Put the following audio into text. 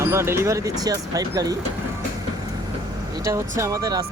আমরা ডেলিভারি দিচ্ছি আজ 5 গাড়ি। এটা হচ্ছে আমাদের।